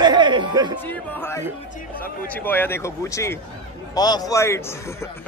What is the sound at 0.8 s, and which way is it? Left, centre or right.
A man's voice, centre.